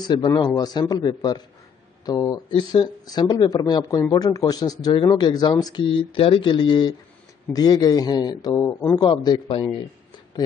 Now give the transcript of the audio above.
से बना हुआ सैम्पल पेपर। तो इस सैम्पल पेपर में आपको इम्पोर्टेंट क्वेश्चंस जो इग्नू के एग्ज़ाम्स की तैयारी के लिए दिए गए हैं तो उनको आप देख पाएंगे। तो।